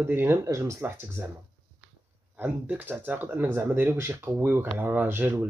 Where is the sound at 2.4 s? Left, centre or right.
Right.